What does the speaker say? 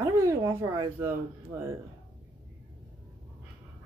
I don't really want fries though, but.